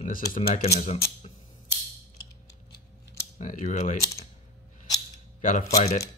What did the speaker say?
This is the mechanism. You really gotta fight it.